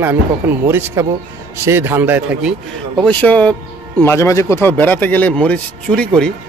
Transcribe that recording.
আমি কখন মরিচ খাবো সেই ধান্দায় থাকি। অবশ্য মাঝে মাঝে কোথাও বেড়াতে গেলে মরিচ চুরি করি।